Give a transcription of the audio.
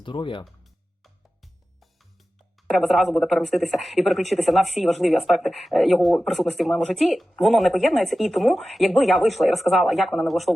Здоров'я. Треба зразу буде переміститися і переключитися на всі важливі аспекти його присутності в моєму житті. Воно не поєднується, і тому, якби я вийшла і розказала, як вона не влаштовує.